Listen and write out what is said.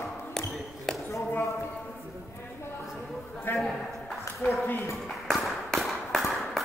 It's over. 10-14.